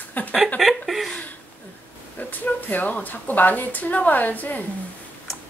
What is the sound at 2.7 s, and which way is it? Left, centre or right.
A woman's voice, left.